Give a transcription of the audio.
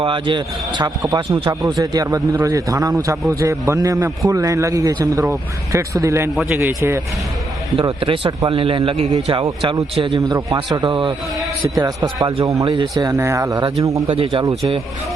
આ જે છાપ કપાસનું છાપરું છે, ત્યારબાદ મિત્રો જે ધાણાનું છાપરું છે, બંને મેં ફૂલ લાઈન લાગી ગઈ છે મિત્રો. ઠેઠ સુધી લાઈન પહોંચી ગઈ છે મિત્રો. 63 પાલની લાઈન લાગી ગઈ છે. આવક ચાલુ જ છે હજી મિત્રો. 65-70 આસપાસ પાલ જોવા મળી જશે અને હાલ હરાજીનું કામકાજ ચાલુ છે.